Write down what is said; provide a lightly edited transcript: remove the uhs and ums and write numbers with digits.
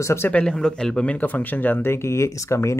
तो सबसे पहले हम लोग एल्बुमिन का फंक्शन जानते हैं कि ये इसका मेन।